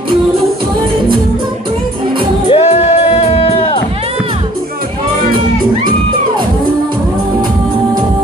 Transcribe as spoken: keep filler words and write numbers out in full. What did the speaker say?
Yeah!